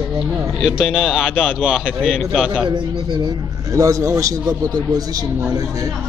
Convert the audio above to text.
يعطينا اعداد 1 2 3. مثلا لازم أول شيء نضبط ال position مالتها.